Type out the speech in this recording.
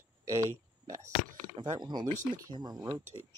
a mess. In fact, we're going to loosen the camera and rotate.